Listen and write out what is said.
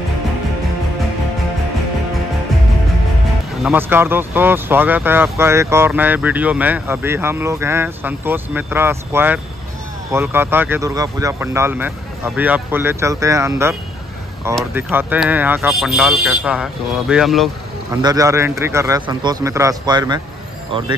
नमस्कार दोस्तों, स्वागत है आपका एक और नए वीडियो में। अभी हम लोग हैं संतोष मित्रा स्क्वायर कोलकाता के दुर्गा पूजा पंडाल में। अभी आपको ले चलते हैं अंदर और दिखाते हैं यहाँ का पंडाल कैसा है। तो अभी हम लोग अंदर जा रहे हैं, एंट्री कर रहे हैं संतोष मित्रा स्क्वायर में और देख।